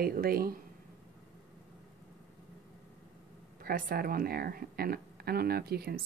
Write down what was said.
Lightly press that on there, and I don't know if you can